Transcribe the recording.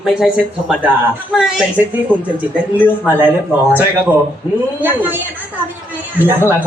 ไม่ใช่เซตธรรมดา ทำไม เป็นเซตที่คุณเจมส์จิได้เลือกมาแล้วเรียบร้อย ใช่ครับผม ยังไงอะหน้าตาเป็นยังไงอะ อยู่ข้างหลัง.